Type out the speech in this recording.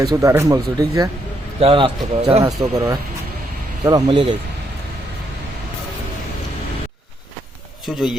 શું તારે મળશું, ઠીક છે? ચા નાસ્તો કરો. ચા નાસ્તો કરવા. ચલો, મળીએ. ગઈ શું જોઈએ?